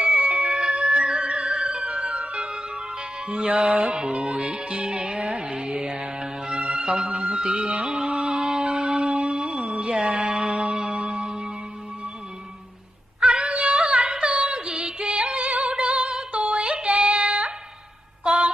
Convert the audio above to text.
Nhớ buổi chia lìa không tiếng vang. Anh nhớ anh thương vì chuyện yêu đương tuổi trẻ, còn.